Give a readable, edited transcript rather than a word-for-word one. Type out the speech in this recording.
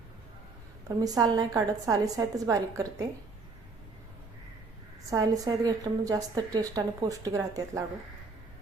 पण मी साल नाही काढत, सालीसहितच बारीक करते. सालीसहित घेतलं मग जास्त टेस्ट आणि पौष्टिक राहतात लाडू.